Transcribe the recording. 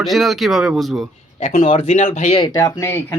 Original কিভাবে বুঝবো? এখন অরিজিনাল ভাইয়া এটা আপনি এখানে।